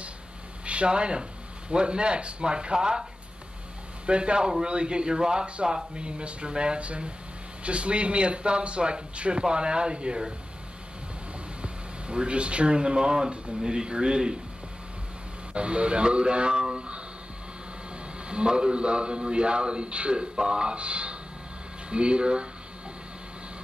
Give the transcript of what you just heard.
Shine 'em. What next? My cock? Bet that will really get your rocks off, mean Mr. Manson. Just leave me a thumb so I can trip on out of here. We're just turning them on to the nitty-gritty. Low down. Low down, mother-loving reality trip, boss. Leader.